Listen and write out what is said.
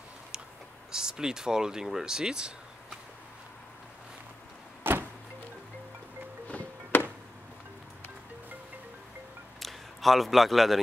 Split folding rear seats. Half black leather.